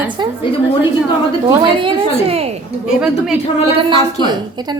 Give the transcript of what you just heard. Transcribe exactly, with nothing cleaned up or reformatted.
এই যে মনি কিন্তু আমাদের ও বানিয়ে এনেছে। এবার তুমি এটার নাম কি? এটা।